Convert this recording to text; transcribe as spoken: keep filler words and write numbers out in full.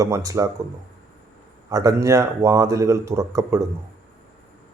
മനസ്സിലാക്കുന്നു. അടഞ്ഞ വാതിലുകൾ തുറക്കപ്പെടുന്നു.